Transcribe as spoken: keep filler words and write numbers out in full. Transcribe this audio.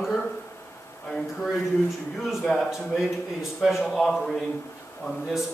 I encourage you to use that to make a special offering on this.